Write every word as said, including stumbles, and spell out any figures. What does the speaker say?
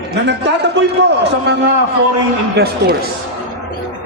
Na nagtataboy po sa mga foreign investors.